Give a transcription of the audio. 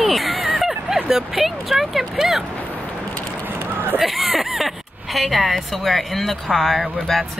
The pink drinking pimp. Hey guys, so we're in the car. We're about to